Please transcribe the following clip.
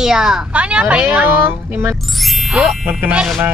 Iya. Oh, ini apa ini? Oreo. Di mana? Yuk. Kenang-kenangan.